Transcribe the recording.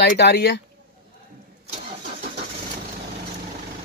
Light आ रही है।